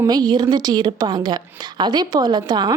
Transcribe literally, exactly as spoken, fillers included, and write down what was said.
இருந்துட்டு இருப்பாங்க. அதே போல தான்.